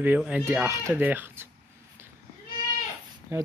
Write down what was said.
Wiel en die achter dicht.